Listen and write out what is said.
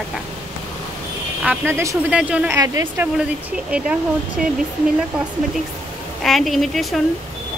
টাকা। আপনাদের সুবিধার জন্য অ্যাড্রেসটা বলে দিচ্ছি। এটা হচ্ছে বিসমিল্লাহ cosmetics and imitation.